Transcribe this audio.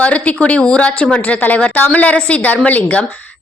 பருத்திக்குடி ஊராட்சி மன்ற தலைவர் தமிழரசி தர்மலிங்கம்,